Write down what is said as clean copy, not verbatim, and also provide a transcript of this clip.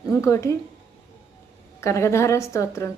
ఇంకోటి కనకధార స్తోత్రం.